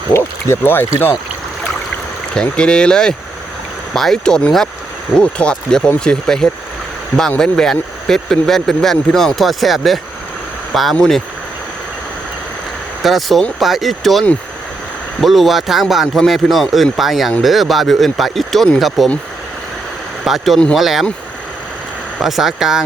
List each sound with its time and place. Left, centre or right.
0.1 s speech: left
2.3 s speech: centre
13.0 s speech: centre
20.2 s speech: centre
22.2 s speech: centre